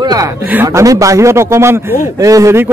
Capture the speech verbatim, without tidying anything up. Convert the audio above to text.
আমি বাহিৰত অকণমান এই হেৰি।